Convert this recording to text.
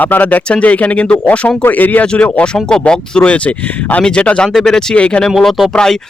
আপনারা দেখছেন যে এখানে কিন্তু অসংখ্য এরিয়া জুড়ে অসংখ্য বক্স রয়েছে। আমি যেটা জানতে পেরেছি এখানে মূলত প্রায়